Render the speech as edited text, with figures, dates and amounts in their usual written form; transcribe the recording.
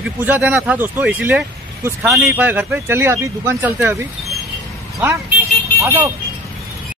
पूजा देना था दोस्तों, इसीलिए कुछ खा नहीं पाया घर पे। चलिए अभी दुकान चलते हैं अभी। हाँ आ जाओ।